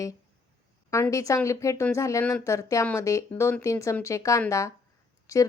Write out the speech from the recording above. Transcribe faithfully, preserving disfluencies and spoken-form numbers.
अंडी चांगली फेटून झाल्यानंतर त्यामध्ये दोन तीन चमचे कांदा, चिर.